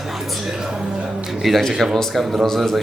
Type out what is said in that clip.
I tak ciekawostka, w drodze.